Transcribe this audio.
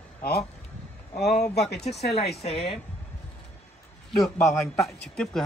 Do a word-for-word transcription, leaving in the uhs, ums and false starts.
Đó. Ờ, và cái chiếc xe này sẽ được bảo hành tại trực tiếp cửa.